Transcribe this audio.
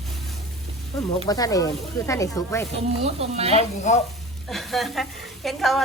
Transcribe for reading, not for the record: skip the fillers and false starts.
มันหมกบ่ท่านเองคือท่านได้สุกไว้ สมหมูสมหมา เห็นเขา